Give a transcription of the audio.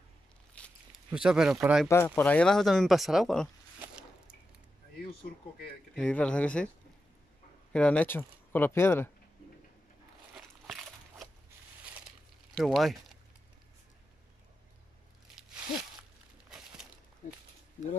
Escucha, pero por ahí abajo también pasa el agua, ¿no? Ahí hay un surco que Sí, parece que sí. Que lo han hecho con las piedras. Qué guay.